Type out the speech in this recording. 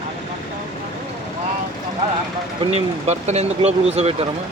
ఇప్పుడు నీ భర్తను ఎందుకు లోపల కూర్చోబెట్టారమ్మా?